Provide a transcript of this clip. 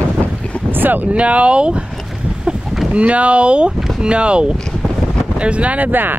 So no, no, no. There's none of that.